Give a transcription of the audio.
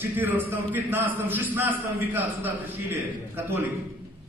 XIV, XV, XVI веках сюда тащили католики.